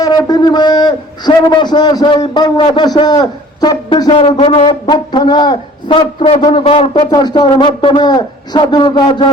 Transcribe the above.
বিনিময়ে সর্বশেষ এই বাংলাদেশে 24-এর গণ অভ্যুত্থানে ছাত্র জনতার প্রচেষ্টার মাধ্যমে স্বাধীনতা।